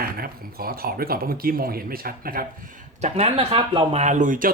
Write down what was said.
นะครับผมขอถอดไว้ก่อนเพราะเมื่อกี้มองเห็นไม่ชัดนะครับ จากนั้นนะครับเรามาลุยเจ้า